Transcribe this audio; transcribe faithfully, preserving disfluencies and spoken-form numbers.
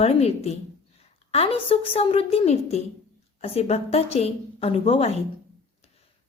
मिळते आणि सुख समृद्धी मिळते असे भक्ताचे अनुभव आहेत.